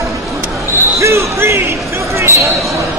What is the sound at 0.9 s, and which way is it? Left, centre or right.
Basketball bounce, right.